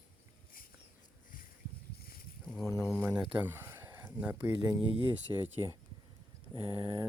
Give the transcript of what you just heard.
Воно у мене там напилені є, я ті.